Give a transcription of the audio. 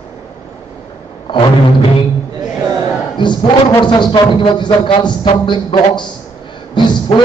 Are you with me? Yes. These four words are stopping you. These are called stumbling blocks. These four.